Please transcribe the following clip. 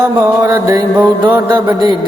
Bhorattiṃ buddho tapati.